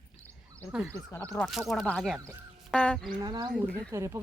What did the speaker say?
ఇలా తుంపేసుకోవాలి. అప్పుడు రొట్ట కూడా బాగా వేద్ది. నిన్న ఊరి మీద కరివేపాకు.